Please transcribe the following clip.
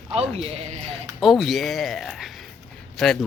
Oh yeah! Oh yeah! Red.